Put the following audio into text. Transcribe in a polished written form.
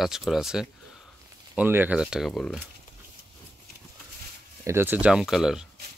কাজ করা আছে, অনলি 1000 টাকা পড়বে। এটা হচ্ছে জাম কালার।